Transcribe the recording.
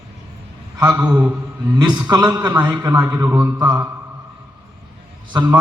ಹಾಗೂ ನಿಷ್ಕಲಂಕ ನಾಯಕನಾಗಿರುವಂಥ ಸನ್ಮಾನ್ಯ.